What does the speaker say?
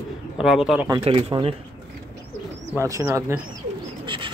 رابطه رقم تليفوني. بعد شنو عندنا؟